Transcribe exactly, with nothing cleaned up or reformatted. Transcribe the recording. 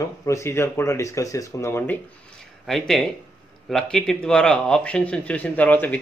Procedure కూడా discuss చేసుకుందామండి. అయితే లక్కీ టిప్ ద్వారా ఆప్షన్స్ చూసిన తర్వాత.